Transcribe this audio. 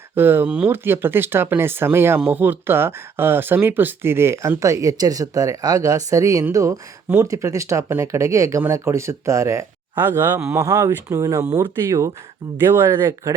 ಮೂರ್ತಿಯ ಪ್ರತಿಷ್ಠಾಪನೆ ಸಮಯ ಮುಹೂರ್ತ ಸಮೀಪಿಸುತ್ತಿದೆ ಅಂತ ಎಚ್ಚರಿಸುತ್ತಾರೆ. ಆಗ ಸರಿ ಎಂದು ಮೂರ್ತಿ ಪ್ರತಿಷ್ಠಾಪನೆ ಕಡೆಗೆ ಗಮನ ಕೊಡಿಸುತ್ತಾರೆ. ಆಗ ಮಹಾವಿಷ್ಣುವಿನ ಮೂರ್ತಿಯು ದೇವಾಲಯದ ಕಡೆ.